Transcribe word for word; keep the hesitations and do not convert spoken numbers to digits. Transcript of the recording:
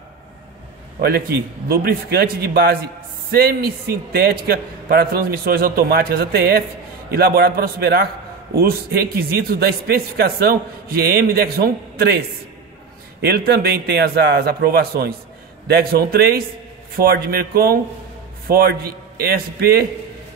Olha aqui, lubrificante de base semissintética para transmissões automáticas A T F, elaborado para superar os requisitos da especificação G M Dexron três. Ele também tem as, as aprovações Dexron três, Ford Mercon, Ford S P.